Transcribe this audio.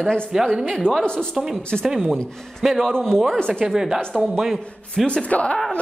Dá resfriado, ele melhora o seu sistema imune. Melhora o humor, isso aqui é verdade, você toma um banho frio, você fica lá, ah,